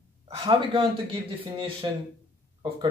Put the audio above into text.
How are we going to give definition of